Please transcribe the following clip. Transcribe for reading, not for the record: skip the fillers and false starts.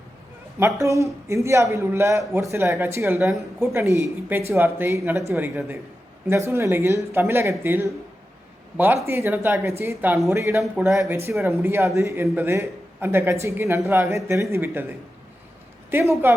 மற்றும் இந்தியாவில் உள்ள ஒரு சில கட்சிகளுடன் கூட்டணி பேச்சுவார்த்தை நடத்தி வருகிறது. இந்த சூழ்நிலையில் தமிழகத்தில் பாரதிய ஜனதா கட்சி தான் ஒரு இடம் கூட வெற்றி பெற முடியாது என்பது அந்த கட்சிக்கு நன்றாக தெரிந்துவிட்டது. திமுக.